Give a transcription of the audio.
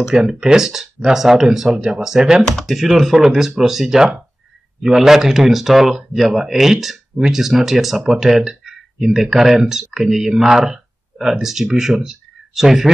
Copy and paste. That's how to install Java 7. If you don't follow this procedure, you are likely to install Java 8, which is not yet supported in the current KenyaEMR distributions. So if you